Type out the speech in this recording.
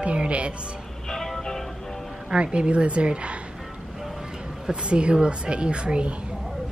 There it is. All right, baby lizard. Let's see who will set you free.